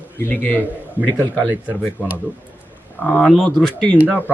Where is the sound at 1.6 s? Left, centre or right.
Centre.